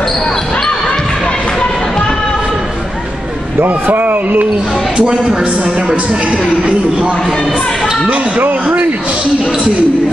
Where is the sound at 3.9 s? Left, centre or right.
Right.